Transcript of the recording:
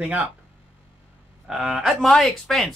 Up. At my expense.